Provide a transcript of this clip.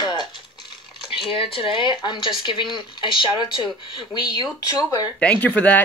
But here today, I'm just giving a shout out to We YouTuber. Thank you for that.